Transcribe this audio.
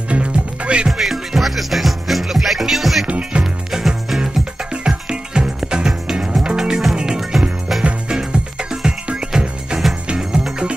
Wait, wait, wait, what is this? This look like music.